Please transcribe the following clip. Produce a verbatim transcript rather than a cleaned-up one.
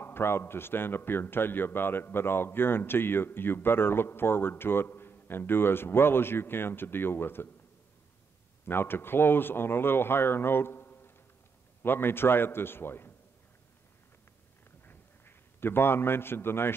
Proud to stand up here and tell you about it, but I'll guarantee you, you better look forward to it and do as well as you can to deal with it. Now, to close on a little higher note, let me try it this way. Devon mentioned the National